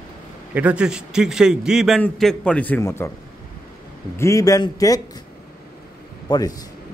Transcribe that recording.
এটা হচ্ছে ঠিক সেই give and take পলিসির মতন, give and take policy.